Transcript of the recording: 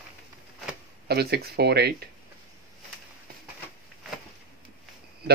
6648.